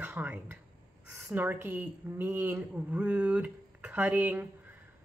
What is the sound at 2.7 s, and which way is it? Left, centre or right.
A woman's voice, right.